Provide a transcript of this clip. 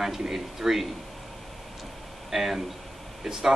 1983, and it's thought